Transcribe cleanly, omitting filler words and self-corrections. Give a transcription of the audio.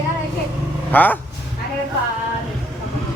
Ha?